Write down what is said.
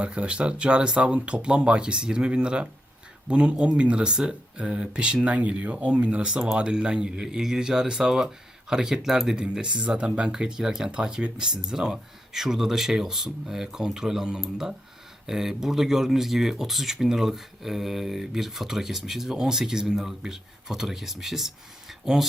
Arkadaşlar. Cari hesabın toplam bakiyesi 20 bin lira. Bunun 10 bin lirası peşinden geliyor. 10 bin lirası da vadeliden geliyor. İlgili cari hesaba hareketler dediğimde siz zaten ben kayıt girerken takip etmişsinizdir ama şurada da şey olsun kontrol anlamında. Burada gördüğünüz gibi 33 bin liralık bir fatura kesmişiz ve 18 bin liralık bir fatura kesmişiz.